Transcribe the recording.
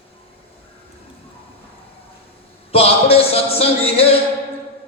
તો આપણે સત્સંગ એ.